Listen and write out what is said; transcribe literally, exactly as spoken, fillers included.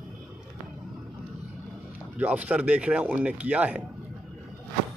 जो अफसर देख रहे हैं उनने किया है।